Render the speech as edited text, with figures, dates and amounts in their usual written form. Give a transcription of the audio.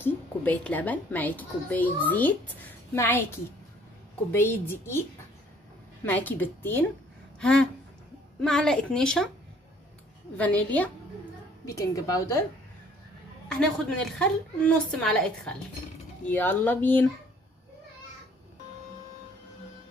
كوباية لبن، معاكي كوباية زيت، معاكي كوباية دقيق، معاكي بيضتين، معلقه نشا، فانيليا، baking powder. هناخد من الخل نص معلقه خل. يلا بينا.